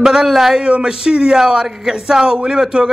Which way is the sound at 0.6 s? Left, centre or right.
Right.